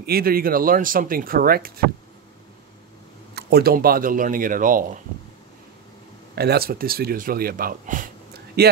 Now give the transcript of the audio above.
Either you're going to learn something correct or don't bother learning it at all. And that's what this video is really about. Yeah.